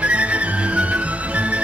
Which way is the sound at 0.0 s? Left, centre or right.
Right.